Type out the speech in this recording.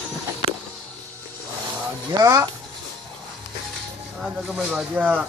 Badya. Ano gamay badya?